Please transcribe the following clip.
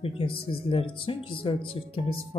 Bugün sizler için güzel çiftimiz.